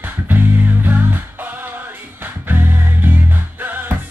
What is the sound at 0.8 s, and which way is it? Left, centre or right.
Music, right.